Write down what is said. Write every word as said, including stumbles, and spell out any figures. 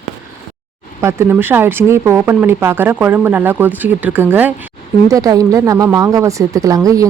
பத்து நிமிஷம் ஆயிடுச்சுங்க. இப்போ ஓப்பன் பண்ணி பார்க்குறேன். குழம்பு நல்லா கொதிச்சிக்கிட்டு இருக்குங்க. இந்த டைமில் நம்ம மாங்காவை சேர்த்துக்கலாங்க.